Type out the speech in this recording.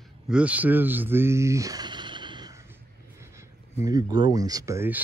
This is the new growing space.